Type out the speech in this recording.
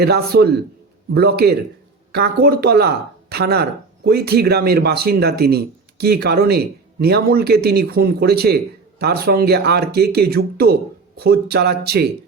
রাসোল ব্লকের কাঁকরতলা থানার কৈথি গ্রামের বাসিন্দা তিনি। কী কারণে নিয়ামুলকে তিনি খুন করেছে, তার সঙ্গে আর কে কে যুক্ত, খোঁজ চালাচ্ছে।